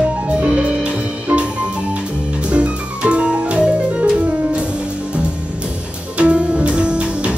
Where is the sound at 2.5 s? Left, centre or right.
Right.